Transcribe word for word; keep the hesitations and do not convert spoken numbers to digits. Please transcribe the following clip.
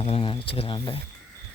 കാണിച്ചു തരാണ്ട്.